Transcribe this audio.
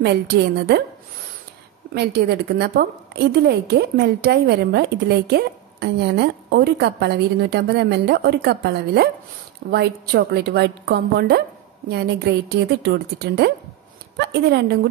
Melt ചെയ്യുന്നത്, melt ചെയ്തെടുക്കുന്നത്. അപ്പം ഇതിലേക്ക് മെൽറ്റായി വരുമ്പോൾ ഇതിലേക്ക് ഞാൻ ഒരു കപ്പ് അളവ്, 250 ml ഒരു കപ്പ് അളവിൽ white chocolate, white compound ഞാൻ ഗ്രേറ്റ് ചെയ്ത് ഇട്ട് കൊടുത്തിട്ടുണ്ട്. അപ്പം ഇത് രണ്ടും കൂടി